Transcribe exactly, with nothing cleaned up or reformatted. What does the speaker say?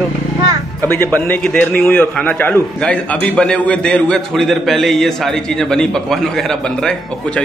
हाँ। अभी जब बनने की देर नहीं हुई और खाना चालू। गाइस अभी बने हुए देर हुए, थोड़ी देर पहले ये सारी चीजें बनी, पकवान वगैरह बन रहे और कुछ।